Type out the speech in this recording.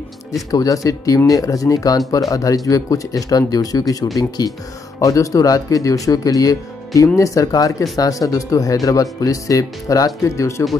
जिसकी वजह से टीम ने रजनीकांत पर आधारित जो है कुछ स्टंट दृश्यों की शूटिंग की। और दोस्तों रात के दृश्यों के लिए टीम ने सरकार के साथ साथ दोस्तों हैदराबाद पुलिस से रात के दृश्यों को।